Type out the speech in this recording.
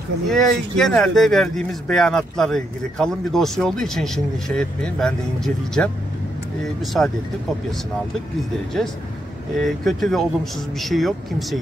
Genelde verdiğimiz beyanatlarla ilgili kalın bir dosya olduğu için şimdi şey etmeyin, ben de inceleyeceğim. Müsaade etti, kopyasını aldık, bildireceğiz. Kötü ve olumsuz bir şey yok. Kimse.